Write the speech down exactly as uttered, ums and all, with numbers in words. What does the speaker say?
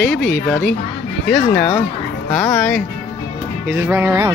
Baby, buddy. He doesn't know. Hi. He's just running around.